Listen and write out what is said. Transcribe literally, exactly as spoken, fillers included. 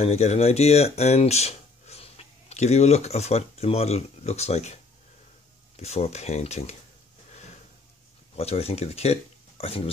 Kind of get an idea and give you a look of what the model looks like before painting. What do I think of the kit? I think it was